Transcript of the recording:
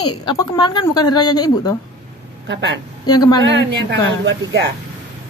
Apa kemarin kan bukan hari rayanya Ibu toh? Kapan? Yang kemarin. Kan yang tanggal 23.